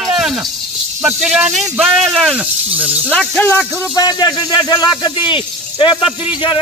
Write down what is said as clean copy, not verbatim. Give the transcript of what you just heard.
ٻکریاں نہیں، بیل ہن۔ بالکل۔ لکھ لکھ روپے، 1.5 1.5 لکھ دی اے ٻکری جیڑھے۔